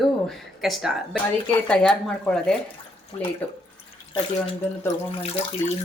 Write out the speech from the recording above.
ಕಷ್ಟ. ಅದಕ್ಕೆ ತಯಾರು ಮಾಡ್ಕೊಳ್ಳೋದೆ ಲೇಟು. ಪ್ರತಿಯೊಂದನ್ನು ತೊಗೊಂಬಂದು ಕ್ಲೀನ್.